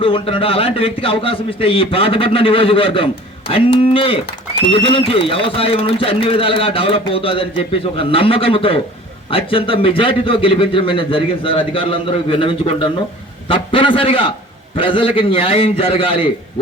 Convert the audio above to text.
ఉంటున్నాడు. అలాంటి వ్యక్తికి అవకాశం ఇస్తే ఈ పాతపట్నం నియోజకవర్గం అన్ని విధి నుంచి, వ్యవసాయం నుంచి అన్ని విధాలుగా డెవలప్ అవుతుందని చెప్పేసి ఒక నమ్మకంతో అత్యంత మెజార్టీతో గెలిపించడం అనేది జరిగింది సార్. అధికారులందరూ విన్నవించుకుంటాను, తప్పనిసరిగా ప్రజలకి న్యాయం జరగాలి.